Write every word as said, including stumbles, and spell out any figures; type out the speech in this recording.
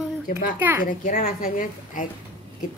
Coba kira-kira rasanya, kita.